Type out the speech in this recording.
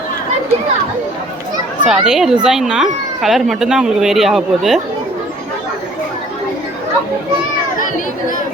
So அதே design தான், colour மட்டும்தான் உங்களுக்கு வேரி ஆக போகுது.